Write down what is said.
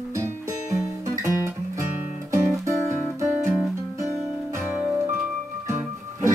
(no speech)